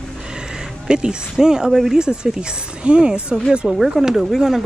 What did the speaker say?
50 cents. Oh baby, these is 50 cents. So here's what we're gonna do. We're gonna